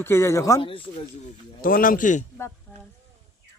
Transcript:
শুকিয়ে যায় যখন। তোমার নাম কি?